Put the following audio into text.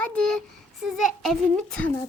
Hadi size evimi tanıt.